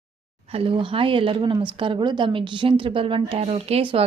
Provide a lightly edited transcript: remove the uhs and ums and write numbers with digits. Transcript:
Hello, hi, ಎಲ್ಲರಿಗೂ ನಮಸ್ಕಾರಗಳು. The magician 111 ಟ್ಯಾರೋಟ್ಗೆ ಸ್ವಾಗತ.